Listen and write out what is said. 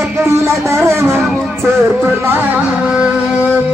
ചേർത്തു.